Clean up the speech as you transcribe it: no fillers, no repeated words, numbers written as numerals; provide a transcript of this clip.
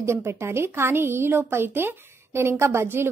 పెట్టాలి. కానీ ఈలోపు అయితే నేను ఇంకా బజ్జీలు